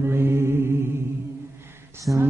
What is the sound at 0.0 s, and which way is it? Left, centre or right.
Music, right.